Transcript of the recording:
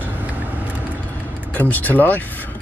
Comes to life.